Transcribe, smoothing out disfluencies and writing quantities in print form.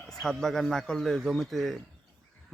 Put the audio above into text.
ছাদ বাগান না করলে জমিতে।